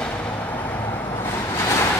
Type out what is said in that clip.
(no speech)